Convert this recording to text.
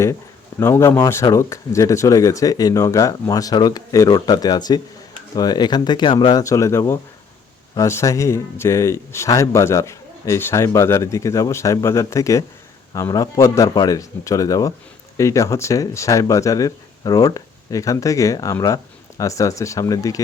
নওগাঁ মহাসড়ক যেটা চলে গেছে, এই নওগাঁ মহাসড়ক এই রোডটাতে আছি। তো এখান থেকে আমরা চলে যাব রাজশাহী যে সাহেব বাজার, এই সাহেব বাজারের দিকে যাব। সাহেব বাজার থেকে আমরা পদ্মার পাড়ে চলে যাব। এইটা হচ্ছে সাহেব বাজারের রোড। এখান থেকে আমরা আস্তে আস্তে সামনের দিকে।